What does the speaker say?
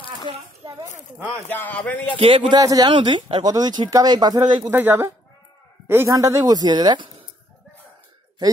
কে কোথায় আছে জানো তুই? আর কত তুই ছিটকাবে এই পাথরে যাই কোথায় যাবে? এইখানটাতেই বসিয়ে আছে দেখ।